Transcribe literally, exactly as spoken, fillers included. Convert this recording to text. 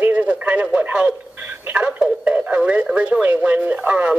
Diseases is kind of what helped catapult it. Originally, when um,